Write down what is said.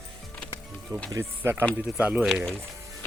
तो ब्रिजचा काम तिथे चालू आहे गाईज.